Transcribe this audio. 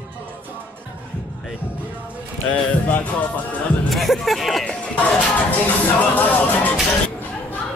Hey. About 11:15, isn't it? Yeah.